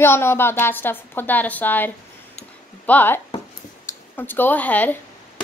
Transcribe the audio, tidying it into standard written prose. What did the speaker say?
We all know about that stuff. Put that aside. But let's go ahead.